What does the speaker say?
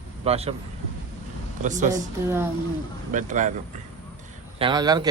പ്രാവശ്യം Christmas better ആയിരുന്നു. ഞങ്ങളെല്ലാവരും.